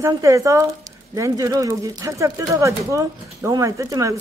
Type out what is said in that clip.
상태에서 렌즈로 여기 살짝 뜯어가지고 너무 많이 뜯지 말고.